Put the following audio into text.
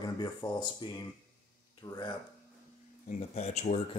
Going to be a false beam to wrap in the patchwork.